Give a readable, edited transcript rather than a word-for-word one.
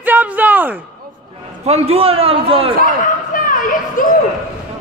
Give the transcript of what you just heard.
Hamza! Fang du an, Hamza! Hamza, jetzt du!